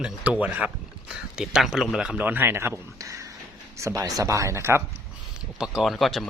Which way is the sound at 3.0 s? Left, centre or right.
Right.